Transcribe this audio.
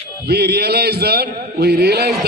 We realize that We realize.